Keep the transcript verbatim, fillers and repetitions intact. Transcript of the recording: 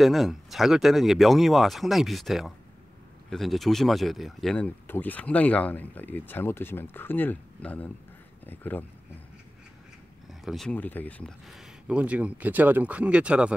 때는 작을 때는 이게 명이와 상당히 비슷해요. 그래서 이제 조심하셔야 돼요. 얘는 독이 상당히 강한 애입니다. 이게 잘못 드시면 큰일 나는 그런, 그런 식물이 되겠습니다. 요건 지금 개체가 좀 큰 개체라서.